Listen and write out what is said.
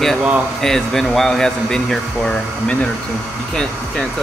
Been a while. It's been a while. He hasn't been here for a minute or two. You can't.